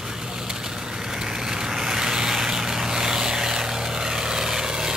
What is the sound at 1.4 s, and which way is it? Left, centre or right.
Vehicle, right.